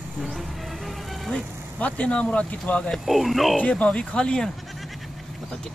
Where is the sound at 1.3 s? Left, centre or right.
Left.